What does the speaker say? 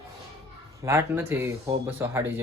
લાટ નથી, 100-200 હાડી.